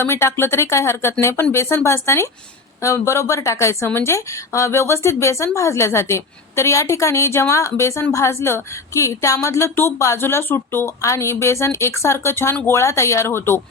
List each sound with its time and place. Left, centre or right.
0.0 s a woman's voice: left
11.0 s a woman's voice: left